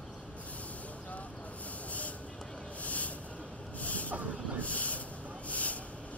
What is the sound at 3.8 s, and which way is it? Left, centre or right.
Snort, left.